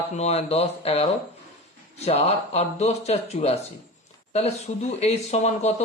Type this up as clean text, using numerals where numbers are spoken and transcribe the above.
9 10 11, 4 8 10 4 84। তাহলে শুধু এইচ সমান কত?